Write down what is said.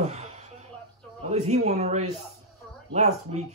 At least he won a race last week.